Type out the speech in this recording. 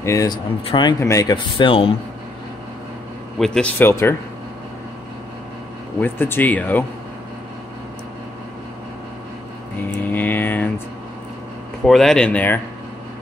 Is I'm trying to make a film with this filter, with the Geo, and pour that in there.